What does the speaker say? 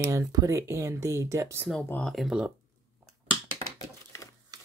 And put it in the debt snowball envelope.